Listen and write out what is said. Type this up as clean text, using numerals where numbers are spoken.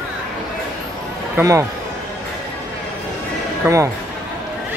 Come on. Come on.